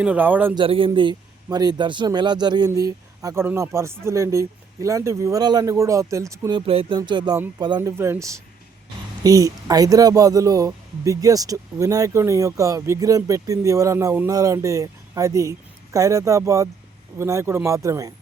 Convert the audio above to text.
నేను రావడం జరిగింది. మరి దర్శనం ఎలా జరిగింది, అక్కడ ఉన్న పరిస్థితులు ఏంటి, ఇలాంటి వివరాలన్నీ కూడా తెలుసుకునే ప్రయత్నం చేద్దాం. పదండి ఫ్రెండ్స్. ఈ హైదరాబాదులో బిగ్గెస్ట్ వినాయకుని యొక్క విగ్రహం పెట్టింది ఎవరన్నా ఉన్నారంటే అది ఖైరతాబాద్ వినాయకుడు మాత్రమే.